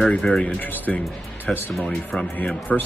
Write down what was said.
Very, very interesting testimony from him. First